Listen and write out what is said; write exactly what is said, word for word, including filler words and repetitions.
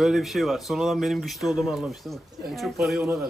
Böyle bir şey var. Son olan benim güçlü olduğumu anlamış değil mi? En çok parayı ona ver.